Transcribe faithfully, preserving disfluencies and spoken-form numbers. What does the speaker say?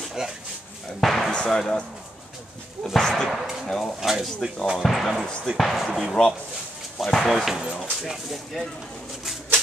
And then beside that is a stick, you know, iron stick or bamboo stick to be robbed by poison, you know.